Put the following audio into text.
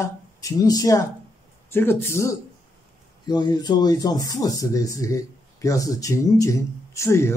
停下。这个只用于作为一种副词的时候，表示仅仅、只有。